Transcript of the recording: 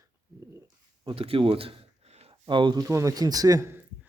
Отакий от. А от тут на кінці.